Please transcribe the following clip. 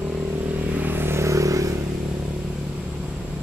(no speech)